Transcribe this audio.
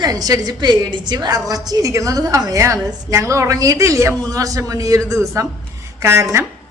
Tension അടിച്ച് പേടിച്ച് വിറച്ചിരിക്കുന്ന ഒരു സമയമാണ്. ഞങ്ങൾ ഉറങ്ങിയിട്ടില്ല 3 വർഷം മുന്നേ ഈ ഒരു ദിവസം. കാരണം